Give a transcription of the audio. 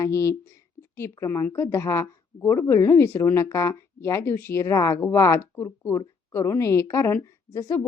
नाही. टीप क्रमांक 10, गोड बोलणं विसरू नका. या दिवशी राग, वाद, कुरकुर करू नये, कारण जसं.